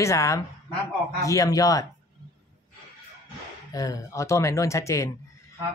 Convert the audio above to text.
ที่สาม น้ำออกครับ เยี่ยมยอด เออ auto manual ชัดเจน ครับ